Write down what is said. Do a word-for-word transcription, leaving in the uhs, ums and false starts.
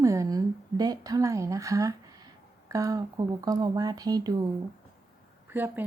เหมือนเดะเท่าไหร่นะคะ ก็ครูก็มาวาดให้ดู เพื่อเป็น